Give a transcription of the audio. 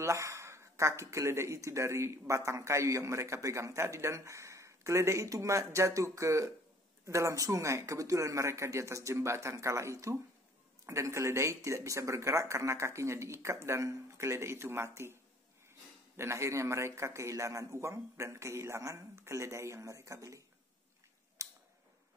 Kaki keledai itu dari batang kayu yang mereka pegang tadi, dan keledai itu jatuh ke dalam sungai. Kebetulan mereka di atas jembatan kala itu, dan keledai tidak bisa bergerak karena kakinya diikat, dan keledai itu mati. Dan akhirnya mereka kehilangan uang dan kehilangan keledai yang mereka beli.